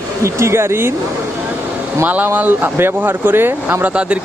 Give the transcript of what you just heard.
ইটি গাড়ির মালামাল ব্যবহার করে আমরা তাদের।